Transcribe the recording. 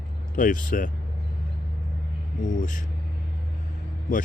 Та й все. Ось.